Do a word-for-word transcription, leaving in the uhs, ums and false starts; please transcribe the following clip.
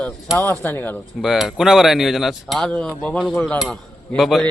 सहा वाजता निघालो. बर, कुणावर आहे नियोजन आज? आज बबन गोल्डाना. बबन.